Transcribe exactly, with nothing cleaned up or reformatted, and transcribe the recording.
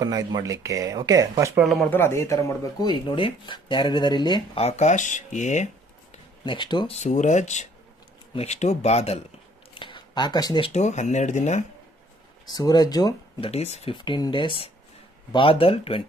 ಇದು ಮಾಡಲಿಕ್ಕೆ. Okay, first problem ಮಾಡಿದ್ರೆ ಅದೇ ಥರ ಮಾಡಬೇಕು. ಈಗ ನೋಡಿ ಯಾರ್ಯಾರಿದ್ದಾರೆ ಇಲ್ಲಿ? Akash A, next Suraj, next Badal. ಆಕಾಶಿಂದ ಎಷ್ಟು? ಹನ್ನೆರಡು ದಿನ. Suraj that is fifteen days, Badal twenty.